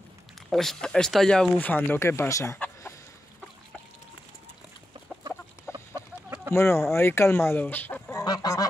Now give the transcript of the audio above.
Está ya bufando, ¿qué pasa? Bueno, ahí calmados.